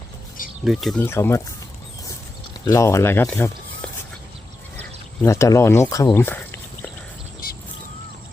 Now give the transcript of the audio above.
ดูจุดนี้เขามา ล่ออะไรครับครับ น่าจะล่อนกครับผม